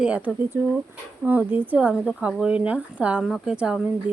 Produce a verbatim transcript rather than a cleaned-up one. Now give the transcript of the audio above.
এত কিছু দিচ্ছ, আমি তো খাবোই না, তা আমাকে চাউমিন।